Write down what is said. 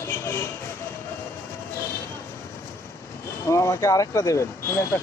আমাকে আরেকটা দেবেন, তুমি একটা।